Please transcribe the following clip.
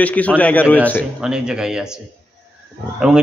বেশ কিছু জায়গা রয়েছে, অনেক জায়গায় আছে। এবং।